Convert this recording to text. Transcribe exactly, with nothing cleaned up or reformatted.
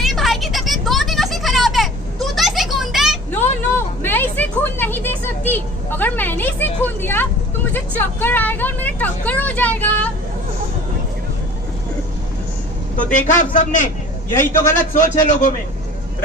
मेरे भाई की तबीयत दो दिनों से खराब है, तू तो इसे खून दे। नो नो, मैं इसे खून नहीं दे सकती। अगर मैंने इसे खून दिया तो मुझे चक्कर आएगा और मेरा टक्कर हो जाएगा। तो देखा आप सबने, यही तो गलत सोच है लोगों में।